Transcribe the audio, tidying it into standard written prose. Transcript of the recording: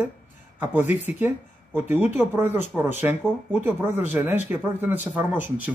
Αποδείχθηκε ότι ούτε ο πρόεδρος Ποροσένκο ούτε ο πρόεδρος Ζελένσκι επρόκειται να τις εφαρμόσουν.